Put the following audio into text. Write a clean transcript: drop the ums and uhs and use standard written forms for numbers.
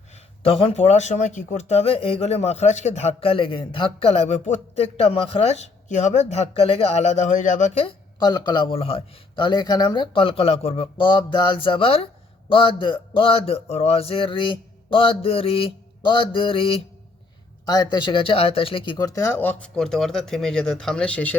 তখন পড়ার সময় কি করতে হবে? এইগুলি মাখরাজকে ধাক্কা লেগে, ধাক্কা লাগবে, প্রত্যেকটা মাখরাজ কি হবে? ধাক্কা লেগে আলাদা হয়ে যাবাকে কলকলা বলা হয়। তাহলে এখানে আমরা কলকলা করব। কব দাল জাবার কদ, কদ রজের রি, কদরি, কদরি। আয়াত এসে গেছে। আয়াত আসলে কি করতে হয়? ওয়াকফ করতে হয়, অর্থাৎ থেমে যেতে হয়। থামলে শেষের।